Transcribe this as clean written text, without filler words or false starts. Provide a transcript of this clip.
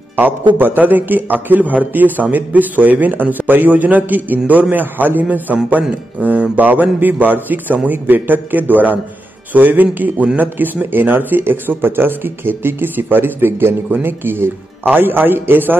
आपको बता दें कि अखिल भारतीय सामित सोयाबीन अनुसंधान परियोजना की इंदौर में हाल ही में संपन्न 52वीं वार्षिक सामूहिक बैठक के दौरान सोयाबीन की उन्नत किस्म NRC 150 की खेती की सिफारिश वैज्ञानिकों ने की है। IISR।